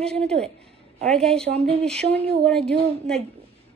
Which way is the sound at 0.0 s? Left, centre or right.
Centre.